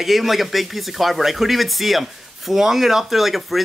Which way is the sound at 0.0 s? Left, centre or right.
Centre.